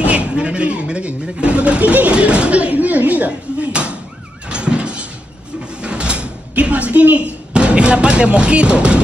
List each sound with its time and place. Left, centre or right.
0.0 s a sound: right
4.5 s vehicle: right
5.8 s door: centre
7.5 s speech: right